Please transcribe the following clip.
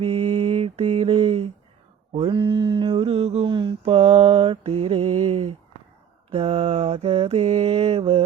വീട്ടിലെ പൊന്നുരുകും പാട്ടിലെ രാഗദേവ.